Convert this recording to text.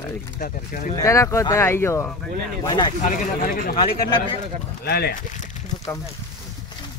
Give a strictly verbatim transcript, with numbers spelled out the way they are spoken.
ચિંતા ના કરો, તમે આવી જાઓ. ખાલી કરી નાખ. કમ.